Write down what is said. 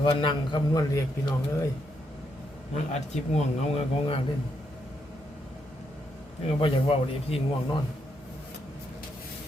ว่านั่งคำนวณเรียกพี่น้องเอ้ย นั่งอัดคลิปง่วงเหงาเงางงาเล่น ยังบ่อยากเว้าเลยพี่ง่วงนอน